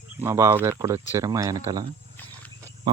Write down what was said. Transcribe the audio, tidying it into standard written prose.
మా బావగారు కూడా వచ్చారు మా వెనకాల.